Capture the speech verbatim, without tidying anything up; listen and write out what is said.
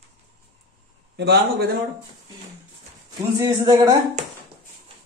මේ බලන්නකො බෙදනකොට තුන්සිය විසි දෙකට.